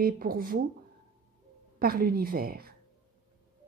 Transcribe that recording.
Pour vous par l'univers.